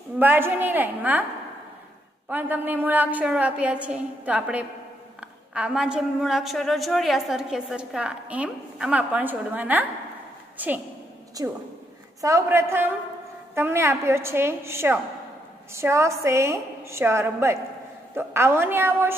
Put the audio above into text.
બાજુની લાઈનમાં પણ તમને મૂળાક્ષરો આપ્યા છે. તો આપણે આમાં જે મૂળાક્ષરો જોડ્યા સરખે સરખા, એમ આમાં પણ જોડવાના છે. જુઓ, સૌ પ્રથમ તમને આપ્યો છે શ. શ સે શરબત. તો આવો ને આવો.